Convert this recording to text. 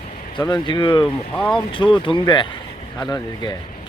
저는 지금 화엄추 등대 가는 이렇게.